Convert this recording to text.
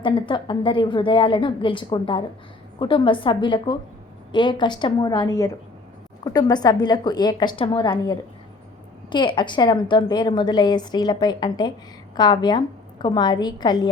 తనతో అందరి హృదయాలను గెలుచుకుంటారు. కుటుంబ సభ్యులకు ఏ కష్టము రానియరు. కుటుంబ సభ్యులకు ఏ కష్టము రానియరు. కే అక్షరంతో పేరు మొదలయ్యే స్త్రీలపై అంటే కావ్య, కుమారి, కళ్యాణ్.